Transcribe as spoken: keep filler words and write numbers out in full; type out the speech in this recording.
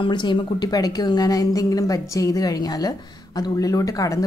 നമ്മൾ ചെയ്യുമ്പോൾ കുട്ടി പിടയ്ക്കും ഇങ്ങനെ എന്തെങ്കിലും ബജ്ജ് ചെയ്ത് കഴിഞ്ഞാൽ അത് ഉള്ളിലോട്ട് കടന്ന്.